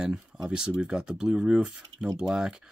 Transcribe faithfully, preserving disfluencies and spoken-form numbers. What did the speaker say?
And obviously we've got the blue roof, no black.